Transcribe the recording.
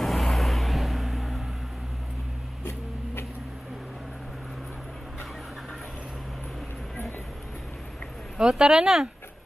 O, tara na.